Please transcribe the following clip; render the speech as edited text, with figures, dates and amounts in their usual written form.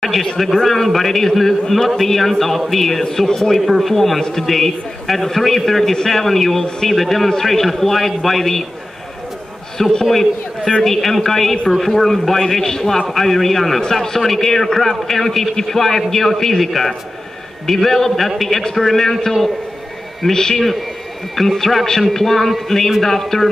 Touches the ground, but it is not the end of the Sukhoi performance today. At 3:37 you will see the demonstration flight by the Sukhoi 30 MKE performed by Vyacheslav Averyanov. Subsonic aircraft M55 Geophysica, developed at the experimental machine construction plant named after